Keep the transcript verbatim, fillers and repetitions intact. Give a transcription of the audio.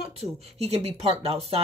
To. He can be parked outside.